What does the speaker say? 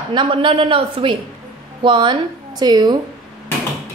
Number, no, no, no, three. One, two.